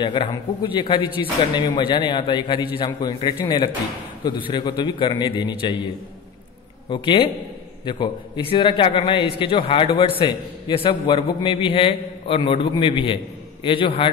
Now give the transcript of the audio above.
अगर हमको कुछ एक आधी चीज़ करने में मज़ा नहीं आता, एक आधी चीज़ हमको इंटरेस्टिंग नहीं लगती, तो दूसरे को तो भी करने देनी चाहिए। ओके, देखो इसी तरह क्या करना है, इसके जो हार्ड वर्ड्स है ये सब वर्कबुक में भी है और नोटबुक में भी है। ये जो हार्ड